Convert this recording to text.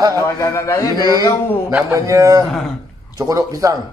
Kalau ada anak dara, ini dia tahu. Namanya cekodok pisang.